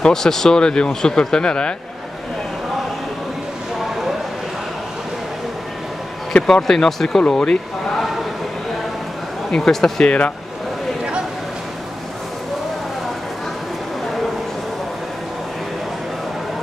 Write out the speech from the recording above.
Possessore di un Super Teneré che porta i nostri colori in questa fiera.